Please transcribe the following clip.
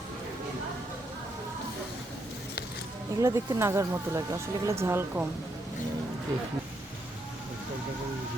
এগুলো দেখতে নাগার মতো লাগে, আসলে এগুলো ঝাল কম।